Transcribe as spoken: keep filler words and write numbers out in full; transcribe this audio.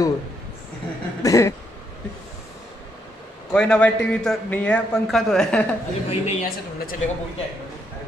कोई ना भाई, टीवी तो नहीं है, पंखा तो है। अरे भाई नहीं, ऐसे थोड़ा चलेगा, बोल क्या है।